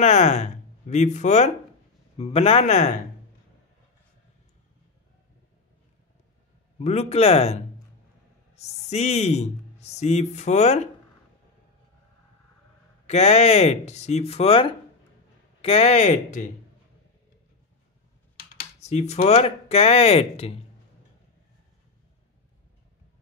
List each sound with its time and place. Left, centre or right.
0.0 s speech: left
6.8 s speech: left
13.0 s speech: left
18.3 s speech: left